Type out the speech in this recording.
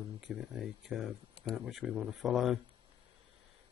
Give it a curve about which we want to follow.